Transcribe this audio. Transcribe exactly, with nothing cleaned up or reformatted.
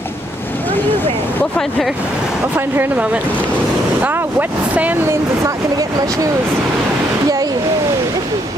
We'll find her. We'll find her in a moment. Ah, wet sand means it's not gonna get in my shoes. Yay.